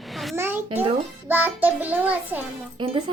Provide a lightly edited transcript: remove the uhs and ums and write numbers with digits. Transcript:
എന്തോ? Water balloon. എന്ത്?